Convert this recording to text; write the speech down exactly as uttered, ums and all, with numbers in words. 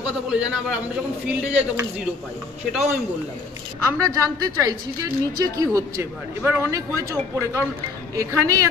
কথা বলে জানা, আবার আমরা যখন ফিল্ডে যাই তখন জিরো পাই, সেটাও আমি বললাম। আমরা জানতে চাইছি যে নিচে কি হচ্ছে। এবার এবার অনেক হয়েছে ওপরে, কারণ এখানেই।